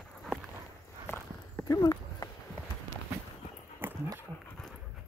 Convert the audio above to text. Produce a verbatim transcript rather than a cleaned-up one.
Come on. Let's go.